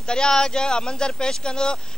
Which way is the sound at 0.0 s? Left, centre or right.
Centre.